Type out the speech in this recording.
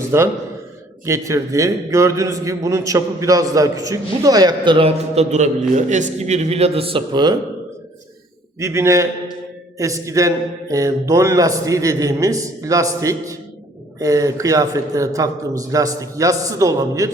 Getirdi. Gördüğünüz gibi bunun çapı biraz daha küçük. Bu da ayakta rahatlıkla durabiliyor. Eski bir vilada sapı. Dibine eskiden don lastiği dediğimiz lastik, kıyafetlere taktığımız lastik, yassı da olabilir.